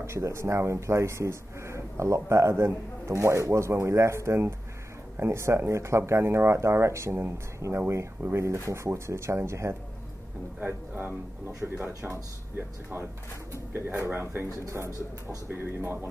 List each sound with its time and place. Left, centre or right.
0.0 s speech: right
10.6 s speech: right